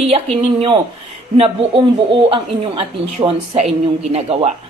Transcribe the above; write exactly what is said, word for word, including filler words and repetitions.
Tiyakin ninyo na buong buo ang inyong atensyon sa inyong ginagawa.